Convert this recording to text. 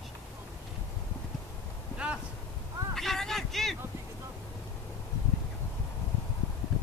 Yes. Keep.